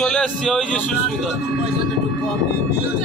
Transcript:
চলে এসছি, ওই যে সুস্মিতা।